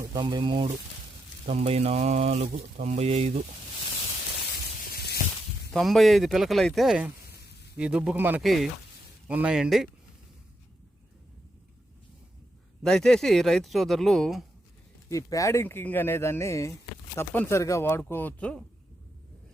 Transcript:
93, 94, 95, 95 పిలకలు అయితే ఈ దుబ్బుకు మనకి ఉన్నాయండి. దయచేసి రైతు సోదరులు ఈ ప్యాడింగ్ కింగ్ అనేదాన్ని తప్పనిసరిగా వాడుకోవచ్చు.